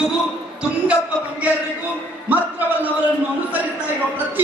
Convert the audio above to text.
ತುಂಗಪ್ಪ ಬಂಗೇರರಿಗೂ ಮಾತ್ರವಲ್ಲ, ಅವರನ್ನು ಅನುಸರಿಸ್ತಾ ಇರುವ ಪ್ರತಿ.